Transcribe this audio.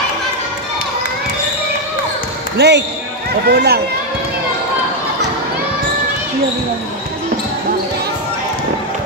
Blake! Upo lang. Bakit?